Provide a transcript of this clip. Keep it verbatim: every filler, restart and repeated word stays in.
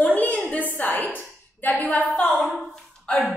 Only in this site that you have found a